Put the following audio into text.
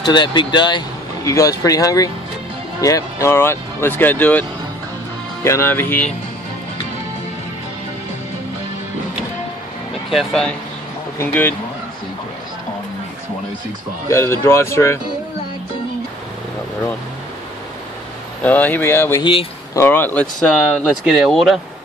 After that big day, you guys pretty hungry? Yep, alright, let's go do it. Going over here. McCafe, looking good. Go to the drive-through. We're on. Here we are, we're here. Alright, let's get our order.